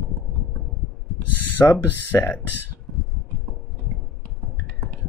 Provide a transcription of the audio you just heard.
Subset.